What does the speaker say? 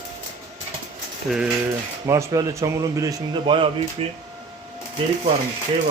Marşpiyerle çamurun birleşiminde bayağı büyük bir delik varmış, şey var.